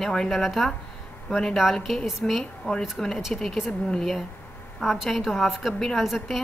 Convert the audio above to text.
Oil डाला था, मैंने डाल के इसमें और इसको मैंने अच्छी तरीके से भून लिया है। आप चाहें तो हाफ कप भी डाल सकते हैं।